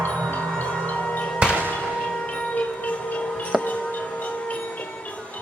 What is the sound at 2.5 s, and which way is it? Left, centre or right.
Train, left.